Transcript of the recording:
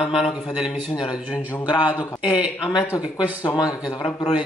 Man mano che fai delle missioni raggiungi un grado. E ammetto che questo è un manga che dovrebbero leggere.